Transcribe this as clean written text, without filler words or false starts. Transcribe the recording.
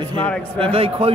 They quoted.